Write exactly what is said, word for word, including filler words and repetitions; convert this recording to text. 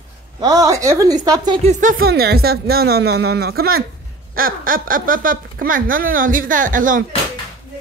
Oh, Everly, stop taking stuff from there. Stop. No, no, no, no, no. Come on. Up, up, up, up, up. Come on. No, no, no. Leave that alone.